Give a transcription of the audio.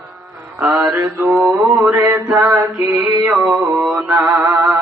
আর দূরে থাকিও না।